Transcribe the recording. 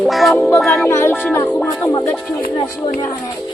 કોમ બગાડીને આવ્યું છે, નાખું તો મગજ ફેરવી નાખ્યું અને આ.